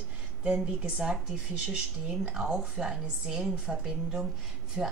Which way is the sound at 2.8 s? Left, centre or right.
Centre.